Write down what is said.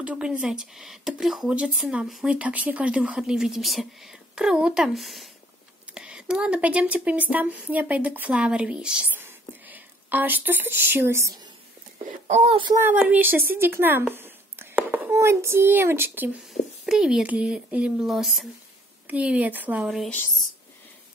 Друга не знаете. Да приходится нам. Мы и так с ней каждые выходные видимся. Круто. Ну ладно, пойдемте по местам. Я пойду к Flower Wishes. А что случилось? О, Flower Wishes, иди к нам. О, девочки. Привет, Ли Блоссом. Привет, Flower Wishes.